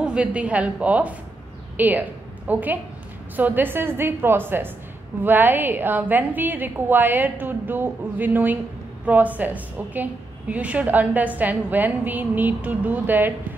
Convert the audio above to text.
With the help of air. Okay, so this is the process. Why when we require to do winnowing process, okay, you should understand when we need to do that.